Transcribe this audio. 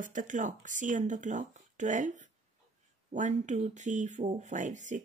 Of the clock. See on the clock, 12, 1, 2, 3, 4, 5, 6.